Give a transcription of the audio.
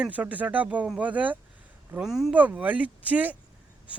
சொட்டு சொட்டாக போகும்போது ரொம்ப வலிச்சு.